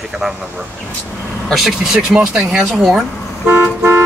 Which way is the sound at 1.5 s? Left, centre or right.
Centre.